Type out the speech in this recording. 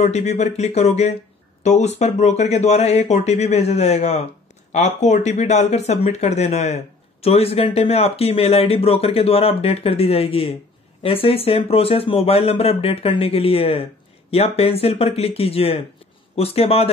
OTP पर click करोगे तो उस पर ब्रोकर के द्वारा एक OTP भेजा जाएगा। आपको OTP डालकर सबमिट कर देना है। 24 घंटे में आपकी email ID broker के द्वारा अपडेट कर दी जाएगी। ऐसे ही same process mobile number update करने के लिए है। या पेंसिल पर क्लिक कीजिए। उसके बाद।